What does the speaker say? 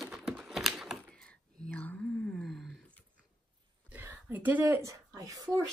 Yeah. I did it. I forced